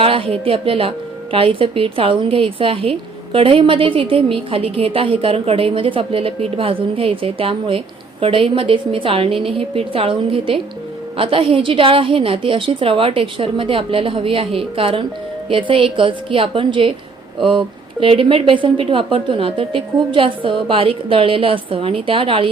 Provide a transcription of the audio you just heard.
आहे ती आपल्याला डाळीचं पीठ चाळून घ्यायचं आहे. कढईमध्येच इथे मी खाली घेत आहे, कारण कढईमध्येच आपल्याला पीठ भाजून घ्यायचं आहे, त्यामुळे कढईमध्येच मी चाळणीने हे पीठ चाळून घेते. आता हे जी डाळ आहे ना ती अशीच रवा टेक्स्चरमध्ये आपल्याला हवी आहे, कारण याचं एकच की आपण जे रेडीमेड बेसन पीठ वापरतो ना तर ते खूप जास्त बारीक दळलेलं असतं आणि त्या डाळी.